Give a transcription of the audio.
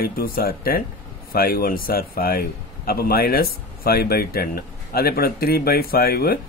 Twos are 10, 5 ones are 5. அப்போ -5 by 10. அதே போல் 3 by 5.